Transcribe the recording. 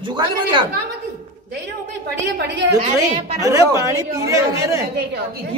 जुगाली मत यार। जई रहो, कई पड़ी रे, पड़ी रे। अरे पानी पी रहे हैं।